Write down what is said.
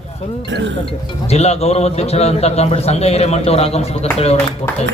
ಜಿಲ್ಲಾ ಗೌರವಾಧ್ಯಕ್ಷರಾದಂಥ ಕಾಮ್ರೇಡ್ ಸಂಘ ಹಿರೇಮಠ ಅವರು ಆಗಮಿಸಬೇಕಂತೇಳಿ ಅವರಲ್ಲಿ ಕೊಡ್ತಾ ಇದ್ದಾರೆ.